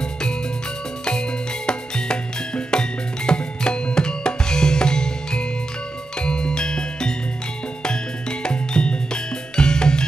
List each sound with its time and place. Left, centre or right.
1.7 s music: centre